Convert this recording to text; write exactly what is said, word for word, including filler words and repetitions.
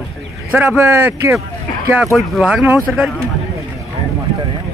Sir आप के, क्या कोई विभाग में हो सरकारी?